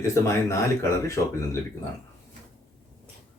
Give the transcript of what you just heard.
വ്യത്യസ്തമായ നാല് കളർ ഷോപ്പിൽ നിന്ന് ലഭിക്കുന്നതാണ്.